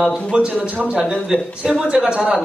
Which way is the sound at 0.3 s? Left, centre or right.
Right.